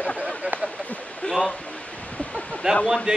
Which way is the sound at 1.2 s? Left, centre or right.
Left.